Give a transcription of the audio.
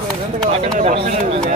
பசங்க.